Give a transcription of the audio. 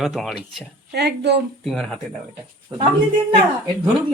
তোমার ইচ্ছা। একদম। তুমি আমার হাতে দাও এটা। আপনি দিন না। ধরুন।